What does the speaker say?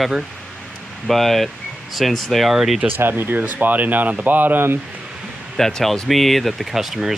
Cover. But since they already just had me do the spotting down on the bottom, that tells me that the customer is